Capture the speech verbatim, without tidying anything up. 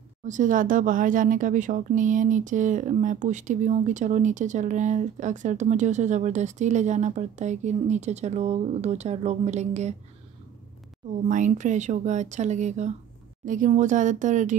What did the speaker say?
उसे ज़्यादा बाहर जाने का भी शौक़ नहीं है। नीचे मैं पूछती भी हूँ कि चलो नीचे चल रहे हैं, अक्सर तो मुझे उसे ज़बरदस्ती ले जाना पड़ता है कि नीचे चलो, दो चार लोग मिलेंगे तो माइंड फ्रेश होगा, अच्छा लगेगा। लेकिन वो ज़्यादातर।